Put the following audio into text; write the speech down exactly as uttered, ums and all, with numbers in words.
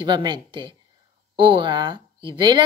Ora rivela.